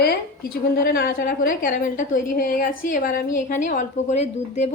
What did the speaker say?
কিছুক্ষণ ধরে নাড়াচাড়া করে ক্যারামেলটা তৈরি হয়ে গেছে। এবার আমি এখানে অল্প করে দুধ দেব।